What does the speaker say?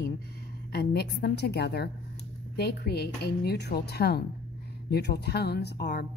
And mix them together, they create a neutral tone. Neutral tones are